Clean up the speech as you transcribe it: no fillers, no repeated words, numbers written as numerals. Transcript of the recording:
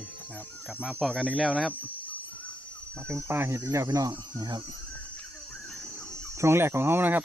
นะครับกลับมาพอกันอีกแล้วนะครับ มาถึงป่าเห็ดอีกแล้วพี่น้องนี่ครับ ช่วงแรกของเขานะครับ